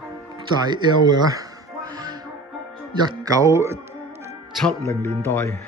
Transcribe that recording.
大 L 嘅，1970年代。